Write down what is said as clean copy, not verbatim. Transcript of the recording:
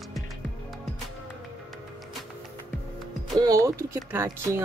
Um outro que tá aqui em